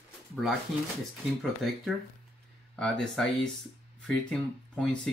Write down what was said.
Blacking screen protector. The size is 15.6